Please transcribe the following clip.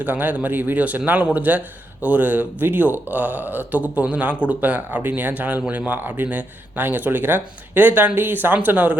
இருக்காங்க. இது மாதிரி வீடியோஸ் என்னால் முடிஞ்ச ஒரு வீடியோ தொகுப்பை வந்து நான் கொடுப்பேன் அப்படின்னு என் சேனல் மூலிமா அப்படின்னு நான் இங்கே சொல்லிக்கிறேன். இதை தாண்டி சாம்சன் அவர்கள்.